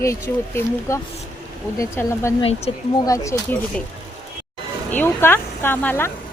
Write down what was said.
घ्यायचे होते मुग, उद्याच्याला बनवायचे मुगाचे धिरडे. येऊ का कामाला?